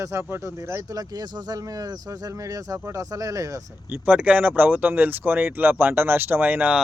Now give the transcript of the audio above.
Support ఉంది. రైతులకి ఏ social media support అసలే లేదు అసలు. ఇప్పటికైనా ప్రభుత్వం తెలుసుకొని ఇట్లా పంట నష్టమైన.